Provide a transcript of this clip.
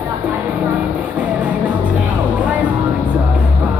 It ain't no joke.